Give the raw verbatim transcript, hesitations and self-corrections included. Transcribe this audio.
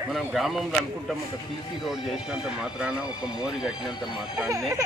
మనం గ్రామంలో అనుకుంటాం, ఒక సీసీ రోడ్ చేసినంత మాత్రాన, ఒక మోరి కట్టినంత మాత్రాన్నే.